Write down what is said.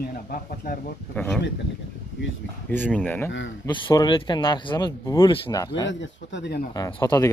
Yana baqvatlari bor, 43 metrligi 100 ming. 100 mingdan, a? Bu so'ralayotgan narxingiz emas, bu bo'lishi narxi. Bo'ladigan, sotadigan narx. Ha, sotadigan.